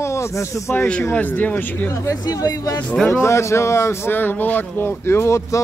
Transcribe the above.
С наступающим вас, девочки. Спасибо и вас. Удачи вам, всех благ вам. И вот.